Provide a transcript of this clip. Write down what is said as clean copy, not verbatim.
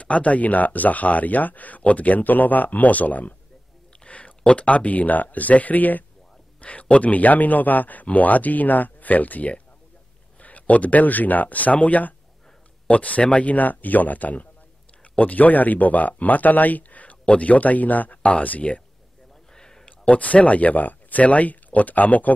Adajina Zaharija, od Gentonova Mozolam. Od Abijina Zehrije, od Mijaminova Moadijina Feltije. Od Belžina Samuja, od Semajina Jonatan. Od Jojaribova Matanaj, od Jodajina Azije. Od Selajeva Celaj, od Amokova.